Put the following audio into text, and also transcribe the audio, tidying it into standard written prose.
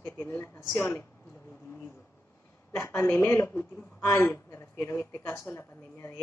Que tienen las naciones y los individuos. Las pandemias de los últimos años, me refiero en este caso a la pandemia de